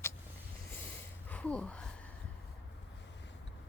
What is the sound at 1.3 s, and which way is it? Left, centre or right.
Speech, centre.